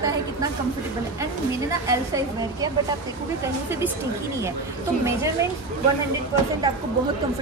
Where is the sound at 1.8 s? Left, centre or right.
Centre.